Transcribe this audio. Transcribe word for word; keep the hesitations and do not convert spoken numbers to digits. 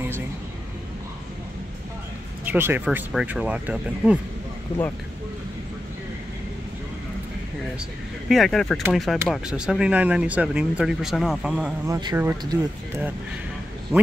Easy. Especially at first the brakes were locked up, and whew, good luck. Here it is. But yeah, I got it for twenty-five bucks, so seventy-nine ninety-seven, even thirty percent off. I'm not, I'm not sure what to do with that.